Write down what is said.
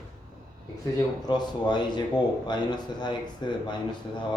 X제곱 플러스 y제곱 마이너스 4x 마이너스 4y.